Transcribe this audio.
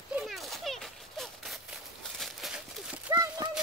Tonight.